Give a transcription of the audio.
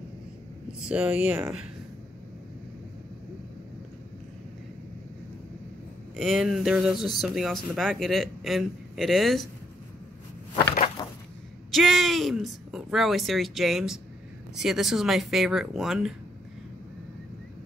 So yeah. And there's also something else in the back. And it is James! Railway Series James. See, this was my favorite one.